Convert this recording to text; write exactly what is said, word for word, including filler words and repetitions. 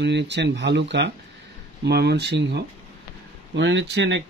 উনি নিচ্ছেন ভালুকা, ময়মনসিংহ। উনি নিচ্ছেন।